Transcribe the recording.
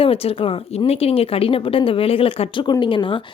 வச்சிருக்கலாம். இன்றைக்கி நீங்கள் கடினப்பட்டு அந்த வேலைகளை கற்றுக்கொண்டீங்கன்னா.